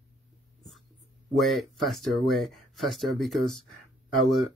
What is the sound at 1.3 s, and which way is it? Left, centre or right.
Speech, centre.